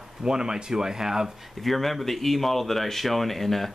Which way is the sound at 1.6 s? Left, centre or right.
Centre.